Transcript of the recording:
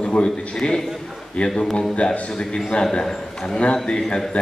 Двое дочерей. Я думал, да, все-таки надо их отдать.